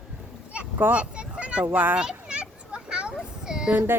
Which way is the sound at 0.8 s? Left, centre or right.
Centre.